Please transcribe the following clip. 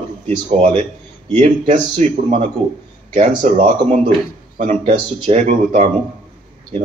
తీసుకోవాలి, ఏం టెస్ట్ ఇప్పుడు మనకు క్యాన్సర్ రాకముందు మనం టెస్ట్ చేయగలుగుతాము.